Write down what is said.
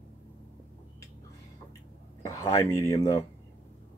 A high medium, though.